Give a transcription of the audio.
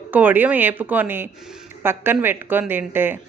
ఒక వడియం వేపుకొని పక్కన పెట్టుకొని తింటే.